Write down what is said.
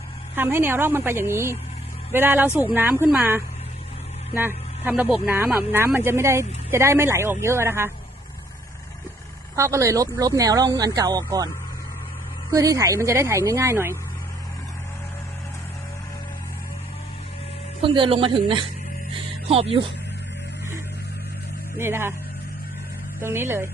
ทำให้แนวร่องมันไปอย่างนี้ เวลาเราสูบน้ำขึ้นมานะทำระบบน้ำอ่ะน้ำมันจะไม่ได้จะได้ไม่ไหลออกเยอะนะคะ พ่อก็เลยลบแนวร่องอันเก่าออกก่อน เพื่อที่ไถมันจะได้ไถง่ายๆหน่อย เพิ่งเดินลงมาถึงนะ หอบอยู่ นี่นะคะ ตรงนี้เลย